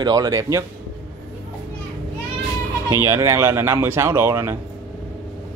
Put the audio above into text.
Độ là đẹp nhất. Hiện giờ nó đang lên là 56 độ rồi nè.